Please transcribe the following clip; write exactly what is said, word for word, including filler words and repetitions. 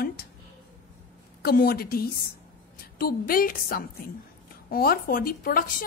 Commodities to build something or for the production.